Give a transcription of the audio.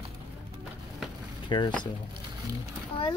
Carousel.